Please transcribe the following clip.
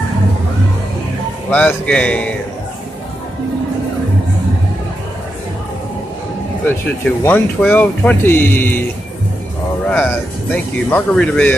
Last game. Push it to 112.20. All right. Thank you, Margaritaville.